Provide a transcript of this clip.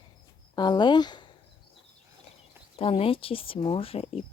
Але та нечисть може і